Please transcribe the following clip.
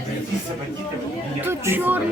Тут чорний.